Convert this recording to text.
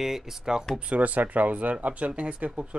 इसका खूबसूरत सा ट्राउज़र। अब चलते हैं इसके खूबसूरत।